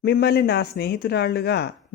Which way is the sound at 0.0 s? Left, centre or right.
Left.